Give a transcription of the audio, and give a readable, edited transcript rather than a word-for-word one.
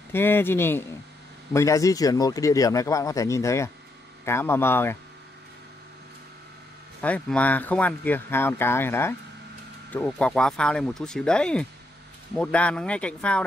Thế thì nè, mình đã di chuyển một cái địa điểm này, các bạn có thể nhìn thấy à, cá mờ mờ này. Đấy, mà không ăn kìa, hai con cá này đấy. Chỗ quá quá phao lên một chút xíu đấy. Một đàn ngay cạnh phao.